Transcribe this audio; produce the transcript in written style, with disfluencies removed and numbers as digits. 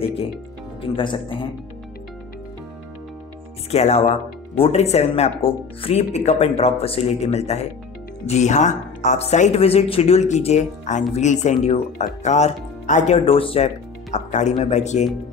देके बुकिंग कर सकते हैं। इसके अलावा गोड्रेज 7 में आपको free pickup and drop facility मिलता है। जी हाँ, आप site visit schedule कीजिए and we'll send you a car at your doorstep. आप गाड़ी में बैठिए।